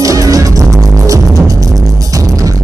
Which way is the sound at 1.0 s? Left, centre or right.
Right.